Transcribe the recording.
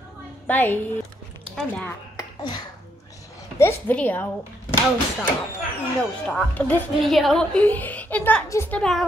Bye. I'm back. This video, oh stop, no stop. This video is not just about